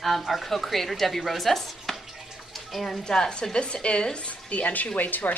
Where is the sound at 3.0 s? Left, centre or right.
Centre.